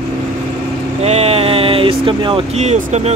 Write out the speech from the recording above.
Esse caminhão aqui, os caminhões.